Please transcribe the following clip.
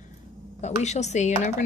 But we shall see. You never